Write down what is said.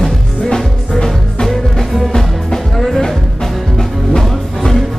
Stay, stay, stay there to the back. You ready? 1, 2.